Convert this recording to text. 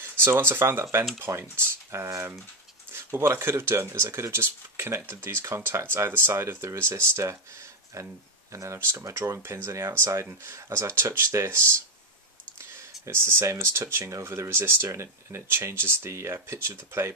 So once I found that bend point, well, what I could have done is I could have just connected these contacts either side of the resistor, and then I've just got my drawing pins on the outside, and as I touch this, it's the same as touching over the resistor, and it changes the pitch of the play.